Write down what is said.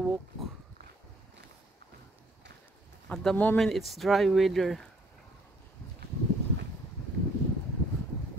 Walk. At the moment, it's dry weather.